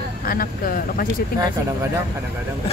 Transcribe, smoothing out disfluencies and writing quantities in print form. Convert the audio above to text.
Anak ke lokasi syuting nggak sih? Kadang-kadang.